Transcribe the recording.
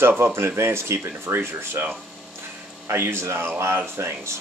Stuff up in advance, keep it in the freezer, so I use it on a lot of things.